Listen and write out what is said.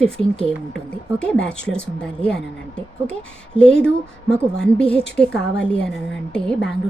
15K ఉంటుంది. Okay, bachelors ఉండాలి అని అంటే. ఓకే, లేదు మాకు 1 BHK కావాలి అని అంటే బెంగళూరు.